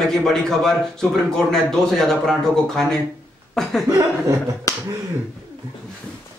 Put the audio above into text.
की बड़ी खबर, सुप्रीम कोर्ट ने 2 से ज्यादा पराठों को खाने।